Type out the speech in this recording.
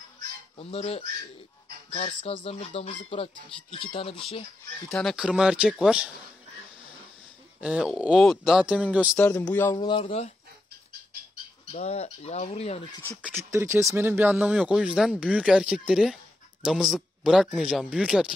Onları Kars kazlarını damızlık bıraktık. İki tane dişi, bir tane kırma erkek var. O daha temin gösterdim. Bu yavrular da daha yavru yani, küçük küçükleri kesmenin bir anlamı yok. O yüzden büyük erkekleri damızlık bırakmayacağım. Büyük erkek.